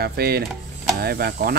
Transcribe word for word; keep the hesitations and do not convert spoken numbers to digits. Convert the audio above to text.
Cà phê này. Đấy, và có.